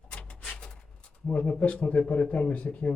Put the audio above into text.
Можна пирскнути перед тим, ось яким.